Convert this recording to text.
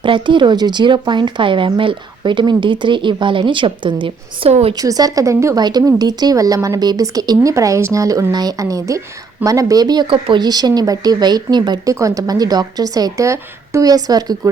ప్రతిరోజు 0.5 ml vitamin D3 ఇవ్వాలని చెప్తుంది. సో చూసారు కదండి, వైటమిన్ D3 వల్ల మన బేబీస్కి ఎన్ని ప్రయోజనాలు ఉన్నాయి అనేది. మన బేబీ యొక్క పొజిషన్ని బట్టి, వెయిట్ని బట్టి కొంతమంది డాక్టర్స్ అయితే 2 ఇయర్స్ వరకు కూడా.